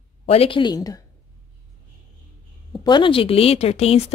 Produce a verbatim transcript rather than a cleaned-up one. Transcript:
Olha que lindo. O pano de glitter tem